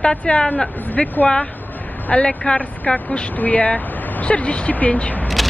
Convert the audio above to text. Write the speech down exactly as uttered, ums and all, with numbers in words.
Konsultacja zwykła lekarska kosztuje czterdzieści pięć.